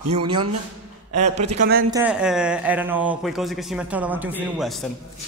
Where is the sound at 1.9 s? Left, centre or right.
Centre.